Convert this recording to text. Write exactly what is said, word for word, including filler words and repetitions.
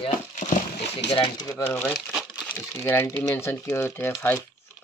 इसकी guarantee paper हो गई। इसकी गारंटी मेंशन की होती है फाइव।